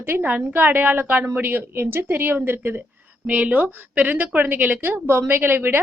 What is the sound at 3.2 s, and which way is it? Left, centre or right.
A woman's voice, right.